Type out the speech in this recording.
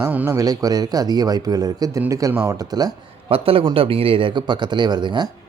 இன்னும் விலை குறையிறதுக்கு அதிக வாய்ப்புகள் இருக்குது. திண்டுக்கல் மாவட்டத்தில் வத்தலக்குண்டு அப்படிங்கிற ஏரியாவுக்கு பக்கத்துலேயே வருதுங்க.